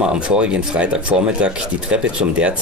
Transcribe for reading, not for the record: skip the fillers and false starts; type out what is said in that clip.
Am vorigen Freitagvormittag die Treppe zum derzeit